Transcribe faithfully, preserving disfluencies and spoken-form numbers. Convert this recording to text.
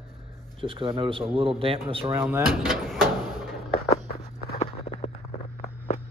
just 'cause I notice a little dampness around that.